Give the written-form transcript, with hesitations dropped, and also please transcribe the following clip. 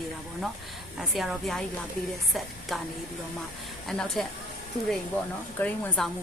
တာပေါ့နော်။ဆရာတော်ဘုရားကြီးလာပေးတဲ့ဆက်ကနေပြီးတော့မှနောက်ထပ်သူရိန်ပေါ့နော်။ဂရိဝန်ဆောင်မှု။